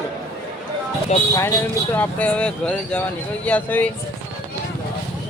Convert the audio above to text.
તો ફાઇનલ મિત્રો, આપણે હવે ઘરે જવા નીકળી ગયા છે.